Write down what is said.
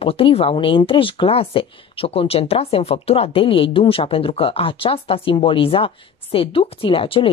Potriva unei întregi clase și o concentrase în făptura Deliei Dumșa pentru că aceasta simboliza seducțiile acelei.